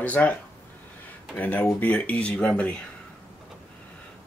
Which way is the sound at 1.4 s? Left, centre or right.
Left.